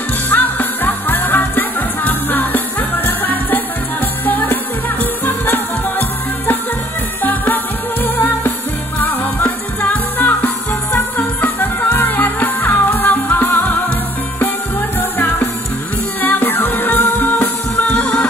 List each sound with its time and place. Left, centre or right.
0.3 s music: left
15.0 s music: left